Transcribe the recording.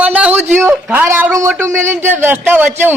ના, હું થયું? ઘર આવડું મોટું મેલીને તે રસ્તા વચ્ચે.